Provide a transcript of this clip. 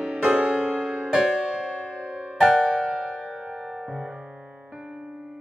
(no speech)